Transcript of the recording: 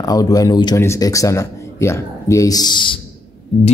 How do I know which one is external? Yeah, there is.